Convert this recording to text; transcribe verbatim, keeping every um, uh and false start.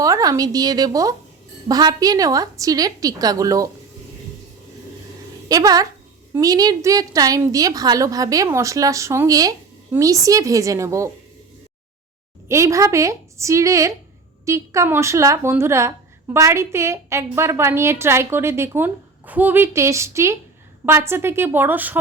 পর আমি দিয়ে দেব ভাপিয়ে নেওয়া চিড়ের টিক্কাগুলো। এবার মিনিট দুয়েক টাইম দিয়ে ভালোভাবে মশলার সঙ্গে মিশিয়ে ভেজে নেব। এইভাবে চিড়ের টিক্কা মশলা বন্ধুরা বাড়িতে একবার বানিয়ে ট্রাই করে দেখুন, খুবই টেস্টি, বাচ্চা থেকে বড়।